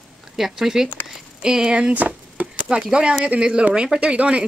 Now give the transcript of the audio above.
Yeah, 20 feet. And like you go down it, and there's a little ramp right there. You go on it.